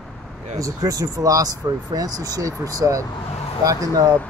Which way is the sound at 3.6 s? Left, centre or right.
Right.